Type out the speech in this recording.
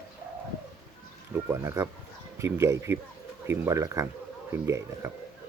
ดูก่อนนะครับ พิมพ์ใหญ่พิมพ์วัดระฆังพิมพ์ใหญ่นะครับ